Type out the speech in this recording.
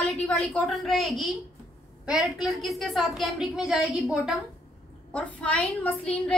Quality वाली cotton रहेगी। Parrot colour की इसके साथ कैमरिक में जाएगी बॉटम और फाइन मसलिन।